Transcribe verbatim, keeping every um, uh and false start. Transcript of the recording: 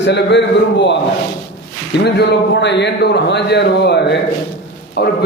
சில பேர் விரும்புவாங்க. இன்னும் சொல்ல போனால் ஏன்ட்ட ஒரு ஹாஜியார் வருவார், அவர்.